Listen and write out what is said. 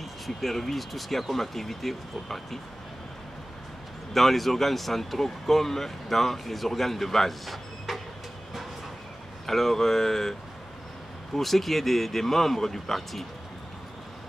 Supervise tout ce qu'il y a comme activité au parti, dans les organes centraux comme dans les organes de base. Alors, pour ce qui est des membres du parti,